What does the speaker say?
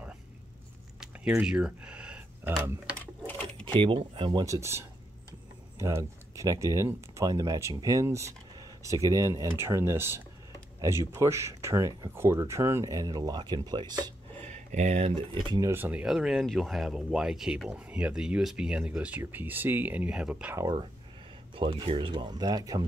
Here's your cable, and once it's connected in, find the matching pins, stick it in, and turn this. As you push, turn it a quarter turn, and it'll lock in place. And if you notice on the other end, you'll have a Y cable. You have the USB end that goes to your PC, and you have a power plug here as well. That comes